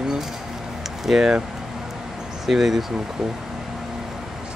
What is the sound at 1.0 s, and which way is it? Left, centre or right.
Speech, centre.